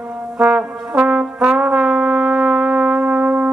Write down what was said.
(no speech)